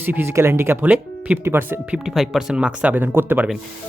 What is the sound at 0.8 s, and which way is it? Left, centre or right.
Speech, right.